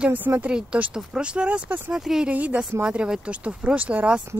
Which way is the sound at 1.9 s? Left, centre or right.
Centre.